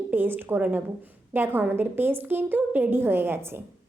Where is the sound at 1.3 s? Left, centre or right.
Right.